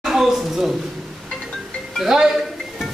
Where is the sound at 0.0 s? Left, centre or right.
Centre.